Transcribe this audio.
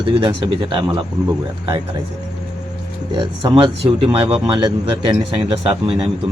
विधानसभेच्या टायमाला आपण बघूयात काय करायचं ते. त्या समाज शेवटी मायबाप मानल्यानंतर त्यांनी सांगितलं 7 महिने आम्ही.